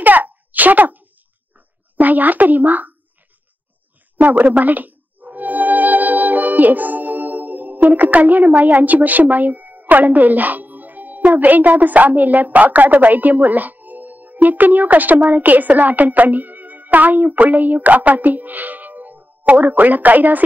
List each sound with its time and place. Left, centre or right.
0.0 s a sound: right
2.0 s speech: right
4.2 s speech: right